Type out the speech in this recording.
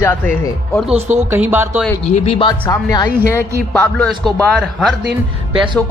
जाते थे। और दोस्तों कई बार तो ये भी बात सामने आई है कि पाब्लो एस्कोबार हर दिन पैसों